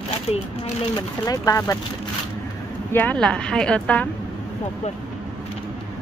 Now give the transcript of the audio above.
Trả tiền hai nên mình sẽ lấy 3 bịch. Giá là 2,8 € một bịch.